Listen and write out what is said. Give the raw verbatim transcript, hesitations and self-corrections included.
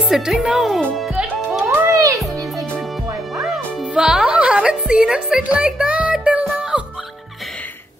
Sitting now. Good boy. So he's a good boy. Wow. Wow, haven't seen him sit like that till now.